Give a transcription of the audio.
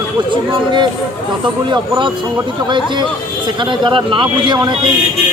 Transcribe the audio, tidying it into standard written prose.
পশ্চিমবঙ্গে যতগুলি অপরাধ সংগঠিত হয়েছে, সেখানে যারা না বুঝে অনেকেই